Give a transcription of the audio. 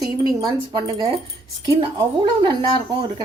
Evening once பண்ணுங்கள். Skin அவ்வளோ நல்லா இருக்கும். இருக்கிற.